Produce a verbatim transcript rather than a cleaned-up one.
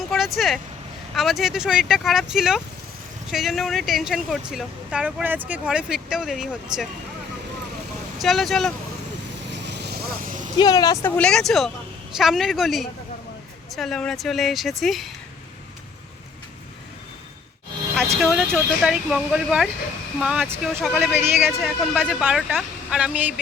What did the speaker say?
করেছে। আমার যেহেতু শরীরটা খারাপ ছিল সেই জন্য উনি টেনশন করছিল, তার উপরে আজকে ঘরে ফিরতেও দেরি হচ্ছে। চলো চলো, কি হলো, রাস্তা ভুলে গেছো? সামনের গলি। চলো আমরা চলে এসেছি। আজকে হলো চোদ্দো তারিখ মঙ্গলবার। মা আজকেও সকালে বেরিয়ে গেছে, এখন বাজে বারোটা, আর আমি এই।